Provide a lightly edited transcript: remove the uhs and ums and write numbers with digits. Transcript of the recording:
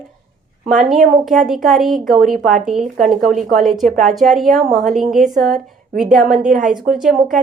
माननीय मुख्याधिकारी गौरी पाटील, कणकवली कॉलेजचे प्राचार्य महलिंगे सर, विद्यामंदिर हायस्कूलचे मुख्य.